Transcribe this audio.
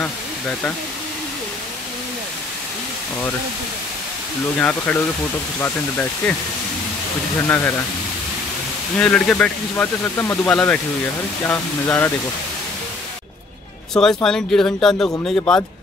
बहता और लोग यहाँ पे खड़े होकर फ़ोटो खिंचवाते हैं अंदर बैठ के। कुछ झरना बह रहा है, ये लड़के बैठ के खिंचवाते हैं, ऐसा लगता है मधुबाला बैठी हुई है। अरे क्या नज़ारा देखो। So guys finally 1.5 घंटा अंदर घूमने के बाद।